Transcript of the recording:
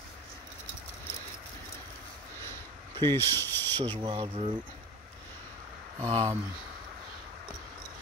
Peace, says Wildroot.